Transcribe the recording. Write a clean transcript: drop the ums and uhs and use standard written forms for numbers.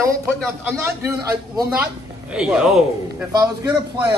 I won't put nothing. I'm not doing. I will not. Hey, yo. If I was gonna play,